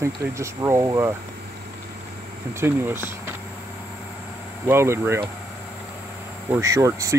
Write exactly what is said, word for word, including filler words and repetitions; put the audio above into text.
Think they just roll uh, continuous welded rail or short C.